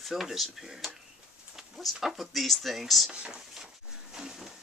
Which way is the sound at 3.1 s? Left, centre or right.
Centre.